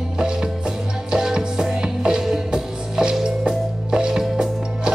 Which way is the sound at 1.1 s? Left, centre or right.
Centre.